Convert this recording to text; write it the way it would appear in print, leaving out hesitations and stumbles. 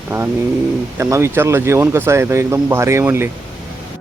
आणि त्यांना विचारलं जेवण कसं आहे, तर एकदम भारी आहे म्हणले.